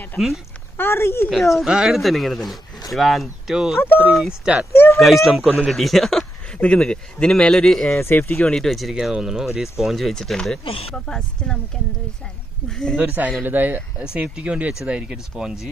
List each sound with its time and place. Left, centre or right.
0.2 s speech: centre
0.7 s speech: left
1.3 s speech: centre
2.0 s speech: centre
4.9 s speech: centre
7.9 s speech: left
8.4 s speech: centre
12.6 s speech: centre
12.9 s speech: right; by 15.7 s centre